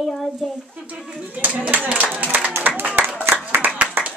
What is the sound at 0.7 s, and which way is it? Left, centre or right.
Speech, right.